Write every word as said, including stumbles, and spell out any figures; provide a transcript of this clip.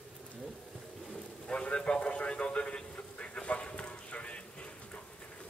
No. Prochain départ pour Chevigny dans deux minutes. Next departure to Chevigny in two minutes.